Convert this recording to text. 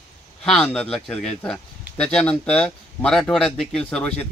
हा अंदाज लक्षात घ्यायचा. त्याच्यानंतर मराठवाड्यात देखील सर्व शेतकरी.